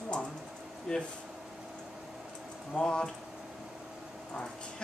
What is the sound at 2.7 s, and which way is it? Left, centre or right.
Speech, left.